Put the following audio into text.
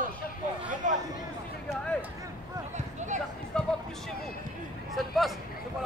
Les artistes là-bas plus chez vous. Cette passe.